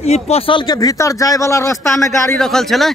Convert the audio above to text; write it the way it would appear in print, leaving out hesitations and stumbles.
ई पसल के भीतर जाय वाला रास्ता में गाड़ी रखल छलै।